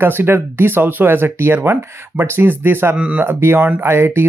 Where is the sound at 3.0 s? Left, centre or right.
Centre.